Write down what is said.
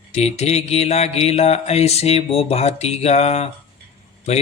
तेथे गेला गेला ऐसे बोभाती गा.